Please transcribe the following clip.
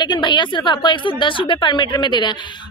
लेकिन भैया सिर्फ आपको 110 रुपये पर मीटर में दे रहे हैं।